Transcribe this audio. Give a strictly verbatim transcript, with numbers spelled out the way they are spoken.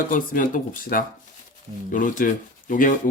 거 있으면 또 봅시다. 음. 요 로즈 요게.